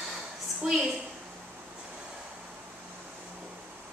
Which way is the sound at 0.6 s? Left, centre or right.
Centre.